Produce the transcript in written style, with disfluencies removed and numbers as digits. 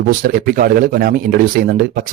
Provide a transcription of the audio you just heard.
Booster EPIC കാർഡുകൾ Konami introduce ചെയ്യുന്നുണ്ട്. പക്ഷേ